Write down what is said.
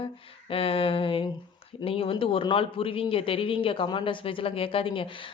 நீங்கள் வந்து ஒரு நாள் புரிவீங்க, தெரிவிங்க, கமாண்டர்ஸ் பேச்செல்லாம் கேட்காதீங்க.